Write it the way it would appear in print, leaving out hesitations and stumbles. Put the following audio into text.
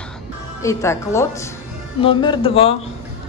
Итак, лот номер 2.